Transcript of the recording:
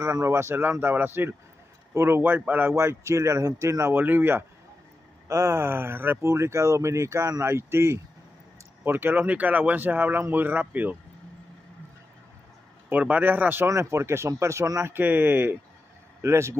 Nueva Zelanda, Brasil, Uruguay, Paraguay, Chile, Argentina, Bolivia, República Dominicana, Haití. ¿Por qué los nicaragüenses hablan muy rápido? Por varias razones, porque son personas que les